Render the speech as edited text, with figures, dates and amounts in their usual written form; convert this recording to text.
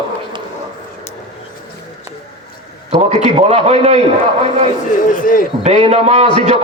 তোমাকে কি বলা হয় নাই বেনামাজি যখন